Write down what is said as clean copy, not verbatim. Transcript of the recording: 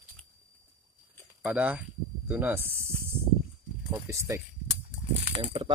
Pada tunas kopi stek. Yang pertama.